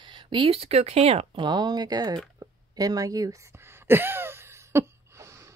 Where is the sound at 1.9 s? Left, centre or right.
Right.